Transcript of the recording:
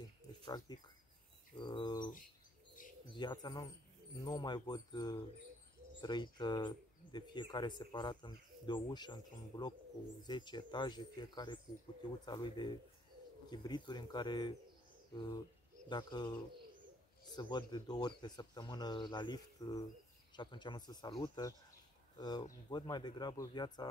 Deci, practic, viața nu o mai văd trăită de fiecare separat de o ușă, într-un bloc cu 10 etaje, fiecare cu cutiuța lui de chibrituri în care dacă se văd de două ori pe săptămână la lift și atunci nu se salută. Văd mai degrabă viața.